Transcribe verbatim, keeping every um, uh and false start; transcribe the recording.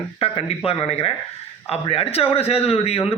கண்டிப்பாக நினைக்கிறேன். அப்படி அடித்தா கூட சேதுபதி வந்து.